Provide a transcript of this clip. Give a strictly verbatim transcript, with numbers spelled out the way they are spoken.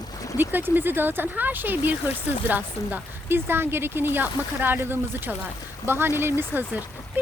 Dikkatimizi dağıtan her şey bir hırsızdır aslında. Bizden gerekeni yapma kararlılığımızı çalar. Bahanelerimiz hazır.